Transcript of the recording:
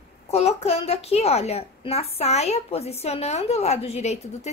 Colocando aqui, olha, na saia, posicionando o lado direito do